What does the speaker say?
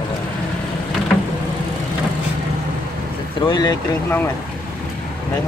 ស្រួយលេគ្រឿងក្នុងហើយ។